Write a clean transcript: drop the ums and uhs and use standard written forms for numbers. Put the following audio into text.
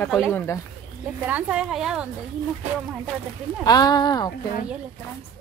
La Coyunda. La Esperanza es allá donde dijimos que íbamos a entrar de primero. Ah, ok. Ahí es la Esperanza.